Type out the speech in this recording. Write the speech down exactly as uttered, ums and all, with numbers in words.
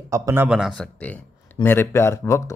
अपना बना सकते हैं। मेरे प्यार वक्त।